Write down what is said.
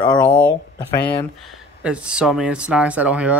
At all, the fan. It's so, I mean, it's nice. I don't hear.